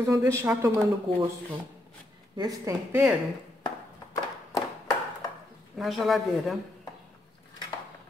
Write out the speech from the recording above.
Vocês vão deixar tomando gosto nesse tempero na geladeira.